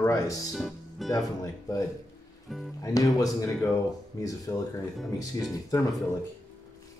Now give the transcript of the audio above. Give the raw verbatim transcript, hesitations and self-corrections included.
Rice, definitely, but I knew it wasn't gonna go mesophilic or anything. I mean, excuse me, thermophilic.